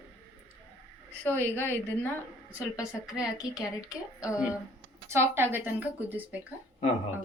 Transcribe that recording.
So ಈಗ ಇದನ್ನ ಸ್ವಲ್ಪ ಸಕ್ಕರೆ ಹಾಕಿ ಕ್ಯಾರೆಟ್ಗೆ ಸಾಫ್ಟ್ ಆಗೋ ತನಕ ಕುದಿಸ್ಬೇಕಾ? ಹಾಂ, ಹೌದು.